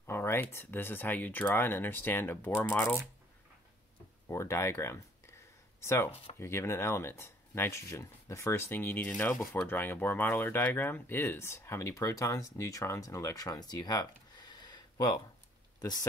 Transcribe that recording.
All right, this is how you draw and understand a Bohr model or diagram. So, you're given an element, nitrogen. The first thing you need to know before drawing a Bohr model or diagram is how many protons, neutrons, and electrons do you have? Well, the